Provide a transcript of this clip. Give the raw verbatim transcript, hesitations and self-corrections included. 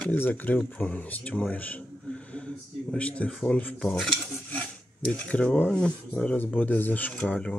І закрив повністю майже. Бачите, фон впав. Відкриваю, зараз буде зашкалювати.